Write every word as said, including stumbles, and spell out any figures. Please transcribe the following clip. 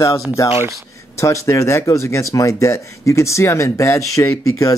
thousand dollars touch there. That goes against my debt. You can see I'm in bad shape because